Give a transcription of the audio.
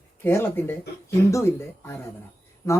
കേരളത്തിന്റെ ഹിന്ദുവിന്റെ ആരാധന.